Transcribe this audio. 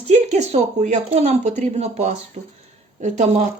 Стільки соку, яку нам потрібно пасту томатну.